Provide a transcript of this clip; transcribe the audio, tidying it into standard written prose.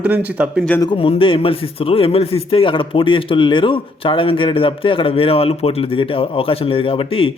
నుంచి తప్పించేందుకు ముందే ఎమ్మెల్సీ ఇస్తారు. ఎమ్మెల్సీ ఇస్తే అక్కడ పోటీ చేసేటోళ్ళు లేరు. చాడ వెంకయ్యరెడ్డి తప్పితే అక్కడ వేరే వాళ్ళు పోటీలు దిగే అవకాశం లేదు. కాబట్టి